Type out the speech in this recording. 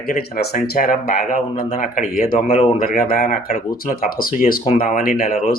దగ్గర జనసంచారం బాగా ఉన్నందున అక్కడ ఏ దొంగలు ఉండరు కదా అని అక్కడ కూర్చుని తపస్సు చేసుకుందామని నెల రోజులు.